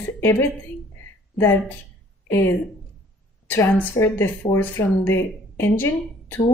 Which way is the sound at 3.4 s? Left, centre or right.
Left.